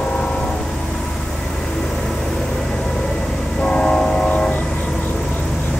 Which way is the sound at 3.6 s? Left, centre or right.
Left.